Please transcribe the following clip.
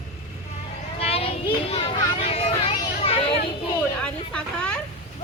Very good. आणि साखर?